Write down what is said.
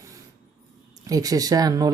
196.